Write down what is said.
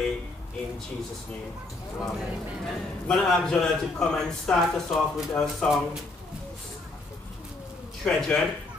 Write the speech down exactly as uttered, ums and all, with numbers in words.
In Jesus' name. Amen. I'm going to ask Janelle to come and start us off with our song, Treasured.